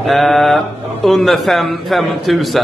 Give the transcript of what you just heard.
Under 5000.